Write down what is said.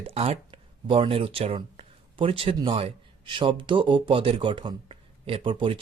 ৮, বর্ণের উচ্চারণ। পরিচ্ছেদ ৯, শব্দ ও পদের গঠন। এরপর।